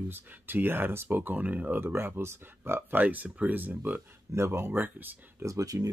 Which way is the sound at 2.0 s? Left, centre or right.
Right.